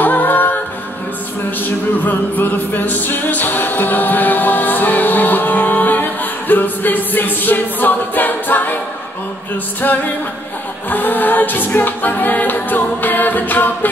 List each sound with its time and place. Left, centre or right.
0.0 s a capella: left
2.0 s music: left
9.8 s a capella: left